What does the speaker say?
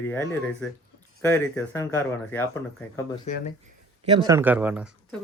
હાલી રહી છે. કઈ રીતે શણગારવાના છે આપણને કઈ ખબર છે નહીં. કેમ શણગારવાના છે?